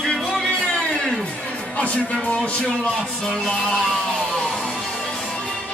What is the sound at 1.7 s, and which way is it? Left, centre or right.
Speech, left.